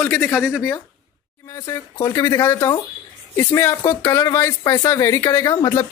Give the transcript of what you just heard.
खोल के दिखा दीजिए भैया, मैं इसे खोल के भी दिखा देता हूँ। इसमें आपको कलर वाइज पैसा वेरी करेगा, मतलब।